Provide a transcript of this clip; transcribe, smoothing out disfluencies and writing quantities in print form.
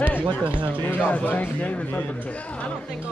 What the hell?